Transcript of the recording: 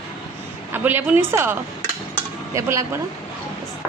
আবু লেবু নিছ? লেবু লাগবে না?